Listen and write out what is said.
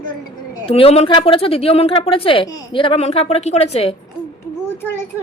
তুমিও মন খারাপ করেছো, দিদিও মন খারাপ করেছে। দিয়ে তারপর মন খারাপ করে কি করেছে?